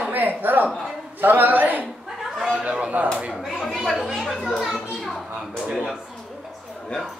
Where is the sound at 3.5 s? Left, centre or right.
Centre.